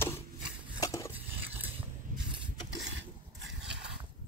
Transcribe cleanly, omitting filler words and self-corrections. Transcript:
(no speech)